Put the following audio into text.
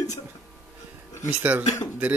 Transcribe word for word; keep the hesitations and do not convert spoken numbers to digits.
Mister.